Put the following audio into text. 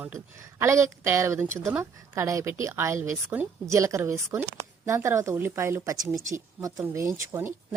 ఉంటుంది. అలాగే తయారీ విధం చూద్దామా. కడాయి పెట్టి ఆయిల్ వేసుకొని జీలకర్ర వేసుకొని దాని తర్వాత ఉల్లిపాయలు పచ్చిమిర్చి మొత్తం వేయించుకొని.